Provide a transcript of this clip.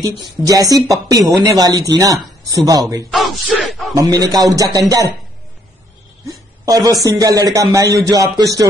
थी। जैसी पप्पी होने वाली थी ना, सुबह हो गई। मम्मी ने कहा उठ जा कंजर। और वो सिंगल लड़का मैं ही हूं जो आपको स्टोरी।